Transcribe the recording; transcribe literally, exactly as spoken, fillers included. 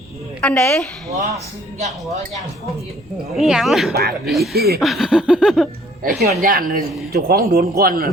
อันใด หัวย่างหัวย่างโควิด อีหยัง ปากดี ไอ้ย้อนย่านเจ้าของโดนก้อนน่ะ